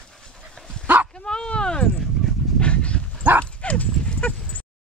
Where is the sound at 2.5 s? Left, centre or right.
Left.